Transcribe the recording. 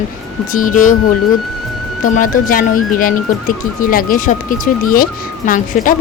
জিরে, হলুদ, তোমরা তো জানোই বিরিয়ানি করতে কী কী লাগে, সব কিছু দিয়ে মাংসটা।